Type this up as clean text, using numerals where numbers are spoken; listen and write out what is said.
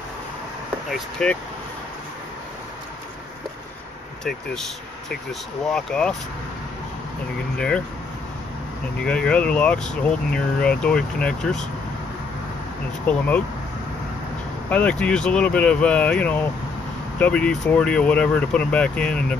Nice pick. Take this lock off, and you get in there. And you got your other locks holding your door connectors. And just pull them out. I like to use a little bit of, you know, WD-40 or whatever to put them back in and to